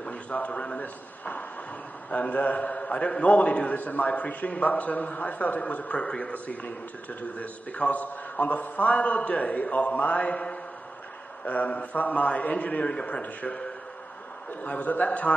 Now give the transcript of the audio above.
When you start to reminisce. And I don't normally do this in my preaching, but I felt it was appropriate this evening to do this, because on the final day of my engineering apprenticeship, I was at that time